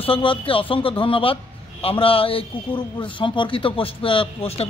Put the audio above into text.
সংবাদকে অসংখ্য ধন্যবাদ। আমরা এই কুকুর সম্পর্কিত পোস্ট।